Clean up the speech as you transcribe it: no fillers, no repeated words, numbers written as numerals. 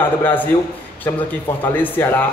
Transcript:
Do Brasil. Estamos aqui em Fortaleza, Ceará.